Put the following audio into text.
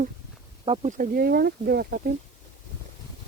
બાપુ તો ગયા આવ્યા નથી દવા સાથે.